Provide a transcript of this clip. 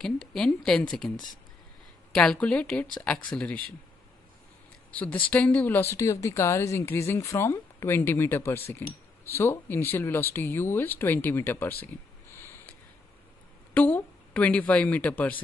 In 10 seconds. Calculate its acceleration. So this time the velocity of the car is increasing from 20 meter per second. So initial velocity u is 20 meter per second to 25 meter per second.